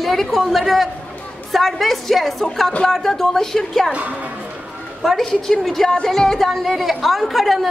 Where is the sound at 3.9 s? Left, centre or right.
Right.